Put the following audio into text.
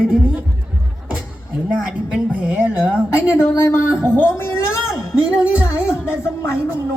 ทีนี้ ไอ้หน้าที่เป็นแผลเหรอ ไอเนี่ยโดนอะไรมา โอ้โห มีเรื่อง มีเรื่องที่ไหน ตั้งแต่สมัยหนุ่ม